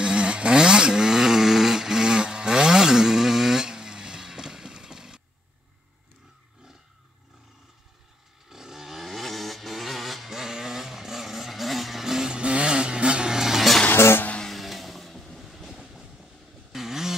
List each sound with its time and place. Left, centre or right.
0.0 s vehicle: right
8.5 s motorcycle: centre
12.3 s vehicle: right
13.9 s music: left
14.5 s vehicle: centre
15.4 s train: centre
16.7 s vehicle: centre